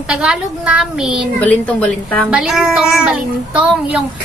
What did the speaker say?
Tagalog namin, Balintong balintang. Balintong balintong. Yung